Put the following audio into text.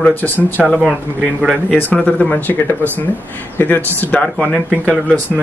కూడా వచ్చేస్తుంది, చాలా బాగుంటుంది. గ్రీన్ కూడా ఇది వేసుకున్న తర్వాత మంచి గెటప్ వస్తుంది. ఇది వచ్చేసి dark onion pink colour లో వస్తుంది.